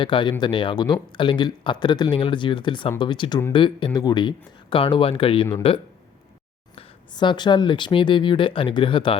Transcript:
കാര്യം തന്നെയാകുന്നു. അല്ലെങ്കിൽ അത്തരത്തിൽ നിങ്ങളുടെ ജീവിതത്തിൽ സംഭവിച്ചിട്ടുണ്ട് എന്നുകൂടി കാണുവാൻ കഴിയുന്നുണ്ട്. സാക്ഷാൽ ലക്ഷ്മി ദേവിയുടെ അനുഗ്രഹത്താൽ.